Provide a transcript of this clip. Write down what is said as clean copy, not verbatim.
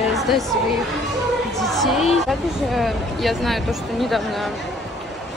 Сдать своих детей. Также я знаю то, что недавно